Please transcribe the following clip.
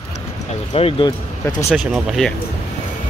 There's a very good petrol station over here.